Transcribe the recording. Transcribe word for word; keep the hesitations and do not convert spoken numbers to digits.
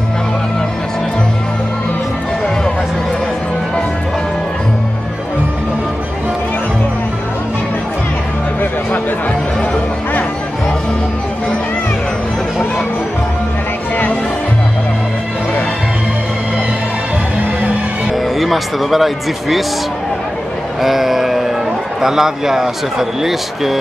Είμαστε εδώ πέρα οι G-Fish, ε, τα λάδια Σεφερλής και